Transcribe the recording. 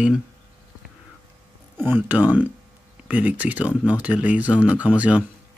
Und dann bewegt sich da unten auch der Laser und dann kann man es ja.